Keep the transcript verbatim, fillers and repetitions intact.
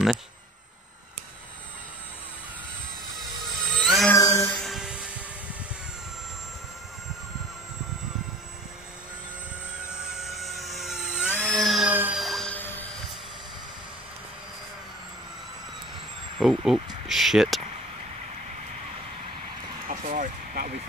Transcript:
This. Oh, oh, shit. That's alright, that'll be fine.